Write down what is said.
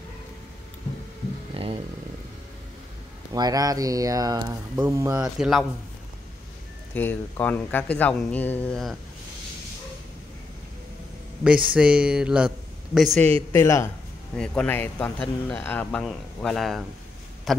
Đấy. Ngoài ra thì bơm Thiên Long thì còn các cái dòng như BCL, BCTL thì con này toàn thân bằng gọi là thân.